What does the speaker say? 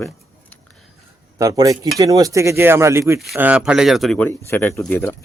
তারপরে kitchen West থেকে যে আমরা লিকুইড ফার্টিলাইজার তৈরি করি সেটা একটু দিয়ে দিলাম।